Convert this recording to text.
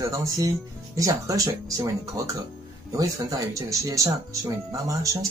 的东西。你想喝水，是因为你口渴；你会存在于这个世界上，是因为你妈妈生。